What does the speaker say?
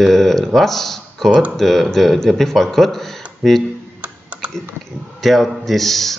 The last code, the before code, we dealt this.